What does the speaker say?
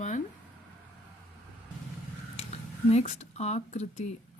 One. Next ಆಕೃತಿ.